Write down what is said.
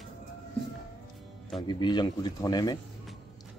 ताकि बीज अंकुरित होने में।